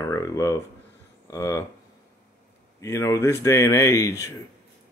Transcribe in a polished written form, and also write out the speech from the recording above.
I really love. You know, this day and age,